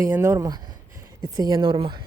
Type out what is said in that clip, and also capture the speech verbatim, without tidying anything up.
Є норма, і це є норма.